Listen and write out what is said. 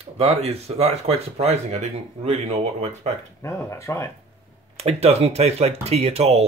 That is quite surprising. I didn't really know what to expect. No, that's right. It doesn't taste like tea at all.